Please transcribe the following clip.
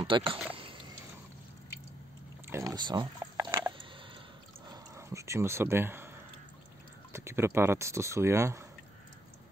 Tak. Jakby są. Wrzucimy sobie taki preparat, stosuję.